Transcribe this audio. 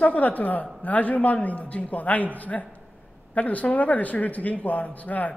ダコタっていうのは70万人の人口はないんですね。だけど、その中で州立銀行はあるんですが、